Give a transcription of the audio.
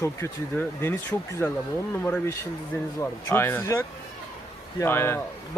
Çok kötüydü. Deniz çok güzeldi ama 10 numara 5 yıldız deniz vardı. Çok sıcak. Ya. Aynen.